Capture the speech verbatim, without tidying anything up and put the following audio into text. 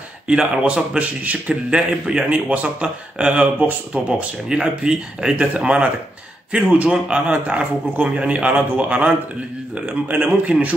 إلى الوسط باش يشكل لاعب يعني وسط box to box، يعني يلعب في عده مناطق. في الهجوم هالاند تعرفوا كلكم، يعني هالاند هو هالاند. أنا ممكن نشوف.